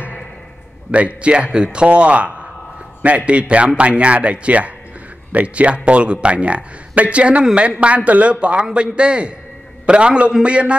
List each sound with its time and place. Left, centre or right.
0.9 s speech: right